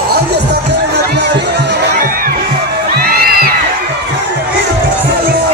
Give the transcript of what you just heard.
Ahí está Kevin Aguilar.